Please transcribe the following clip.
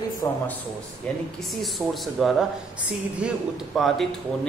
From a source, यानी किसी source द्वारा सीधे उत्पादित होने।